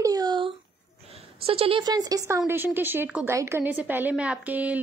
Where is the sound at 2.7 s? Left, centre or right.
Right.